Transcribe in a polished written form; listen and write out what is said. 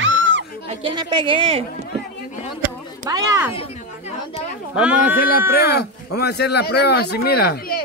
¿A quién le pegué? Vaya. Vamos a hacer la prueba. Vamos a hacer la prueba, así mira.